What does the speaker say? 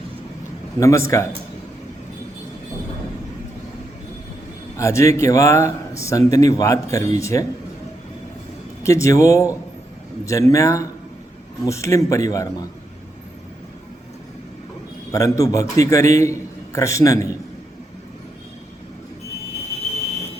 નમસ્કાર. આજે એક એવા સંતની વાત કરવી છે કે જેઓ જન્મ્યા મુસ્લિમ પરિવારમાં, પરંતુ ભક્તિ કરી કૃષ્ણની.